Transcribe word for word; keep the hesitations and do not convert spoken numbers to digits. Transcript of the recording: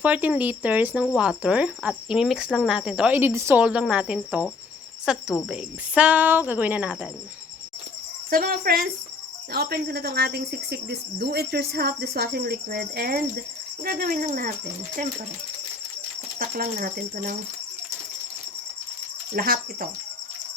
fourteen liters ng water at imimix lang natin to or i-dissolve lang natin to sa tubig. So, gagawin na natin. So mga friends, na-open ko na tong ating siksik this do-it-yourself dishwashing liquid and gagawin lang natin, syempre, taktak lang natin to ng lahat ito.